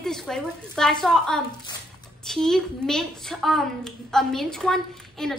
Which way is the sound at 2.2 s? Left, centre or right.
Centre.